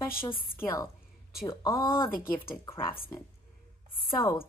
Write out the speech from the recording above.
Special skill to all the gifted craftsmen. So